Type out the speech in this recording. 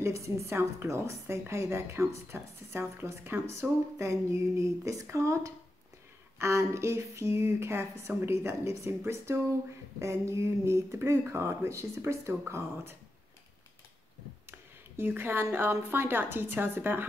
Lives in South Glos, they pay their council tax to South Glos Council, then you need this card. And if you care for somebody that lives in Bristol, then you need the blue card, which is the Bristol card. You can find out details about